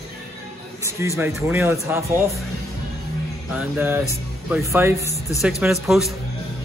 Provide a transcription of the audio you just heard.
Excuse my toenail, it's half off. And about 5 to 6 minutes post.